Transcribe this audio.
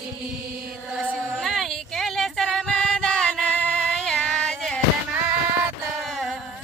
नाही केले श्रमदान या जन्मात.